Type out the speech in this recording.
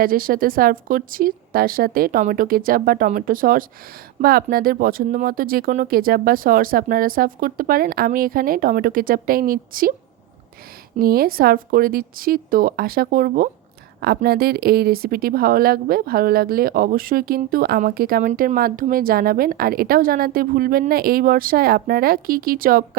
পেঁয়াজের সাথে সার্ভ করছি। তার সাথে টমেটো কেচাপ বা টমেটো সস বা আপনাদের পছন্দ মতো যে কোনো কেচাপ বা সস আপনারা সার্ভ করতে পারেন। আমি এখানে টমেটো কেচাপটাই নিচ্ছি, নিয়ে সার্ভ করে দিচ্ছি। তো আশা করব আপনাদের এই রেসিপিটি ভালো লাগবে। ভালো লাগলে অবশ্যই কিন্তু আমাকে কমেন্টের মাধ্যমে জানাবেন। আর এটাও জানাতে ভুলবেন না এই বর্ষায় আপনারা কি কি চপ।